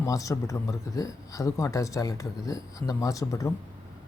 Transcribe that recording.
Master bedroom இருக்குது. அதுக்கும் attach toilet இருக்குது. அந்த மாஸ்டர் பெட்ரூம்.